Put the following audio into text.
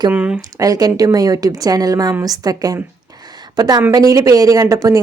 Welcome to my YouTube channel മാമുസ്തക്കൻ. അപ്പോൾ തമ്പനിയിൽ പേര് കണ്ടപ്പോൾ.